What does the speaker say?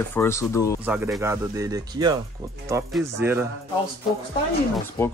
Reforço dos agregados dele aqui, ó. Ficou topzera. Aos poucos tá indo. Aos poucos.